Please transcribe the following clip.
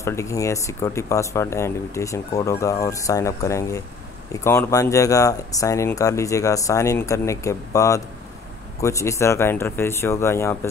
लिखेंगे, security password and invitation code होगा और साइन अप करेंगे, अकाउंट बन जाएगा। साइन इन कर लीजिएगा। साइन इन करने के बाद कुछ इस तरह का इंटरफेस होगा। यहाँ पे।